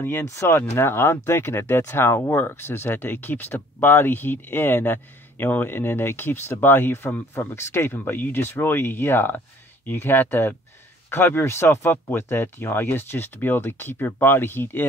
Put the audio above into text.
The inside, and I'm thinking that that's how it works, is that it keeps the body heat in, you know, and then it keeps the body heat from escaping. But you just really, yeah, you have to cover yourself up with it, you know, I guess just to be able to keep your body heat in.